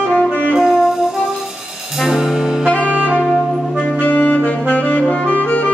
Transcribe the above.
(no speech)